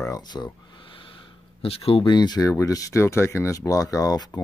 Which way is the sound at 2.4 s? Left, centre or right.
Left.